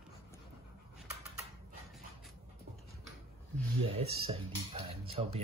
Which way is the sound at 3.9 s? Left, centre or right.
Centre.